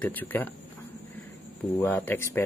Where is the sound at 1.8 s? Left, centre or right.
Centre.